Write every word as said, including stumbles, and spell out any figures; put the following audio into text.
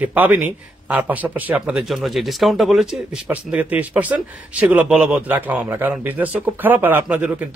পাবেনই। আর পাশাপাশি আপনাদের জন্য যে ডিসকাউন্টটা বলেছি বিশ পার্সেন্ট থেকে তিরিশ পার্সেন্ট, সেগুলো বলবৎ রাখলাম আমরা, কারণ বিজনেসও খুব খারাপ আর আপনাদেরও কিন্তু।